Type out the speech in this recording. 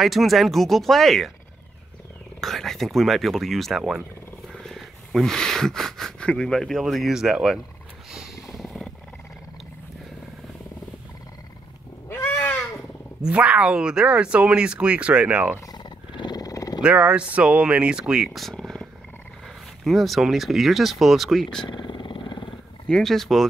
iTunes and Google Play. Good, I think we might be able to use that one. We might be able to use that one. Wow, there are so many squeaks right now. There are so many squeaks. You have so many squeaks. You're just full of squeaks. You're just full of